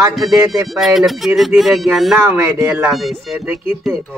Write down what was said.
8 ݙینہہ تے پہل پھردی رہ ڳیاں، نہ میݙے اللہ سئیں سدھ کیتے۔